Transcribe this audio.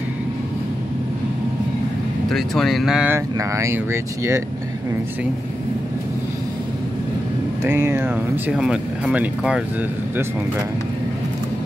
329. Nah, I ain't rich yet. Let me see. Damn. Let me see how many cars this one got.